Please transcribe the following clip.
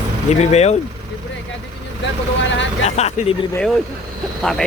Libre ba yun? Libre, kaya dito nyo dahil pagawa lahat, guys. Libre ba yun? Patay.